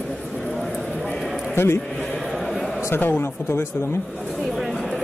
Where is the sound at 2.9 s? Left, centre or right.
Left.